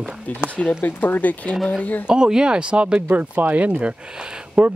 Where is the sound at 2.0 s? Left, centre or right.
Centre.